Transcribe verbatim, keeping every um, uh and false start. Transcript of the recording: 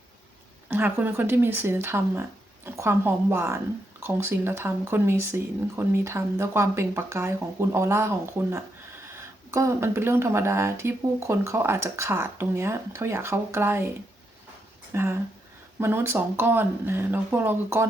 หากคุณเป็นคนที่มีศีลธรรมอะความหอมหวานของศีลธรรม คนมีศีล คนมีธรรม และความเปล่งประกายของคุณออร่าของคุณอะ ก็มันเป็นเรื่องธรรมดาที่ผู้คนเขาอาจจะขาดตรงเนี้ยเขาอยากเข้าใกล้ นะคะ มนุษย์สองก้อนนะเราพวกเราคือก้อน